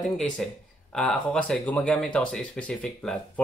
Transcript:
Guys eh. Ako kasi gumagamit ako sa specific platform.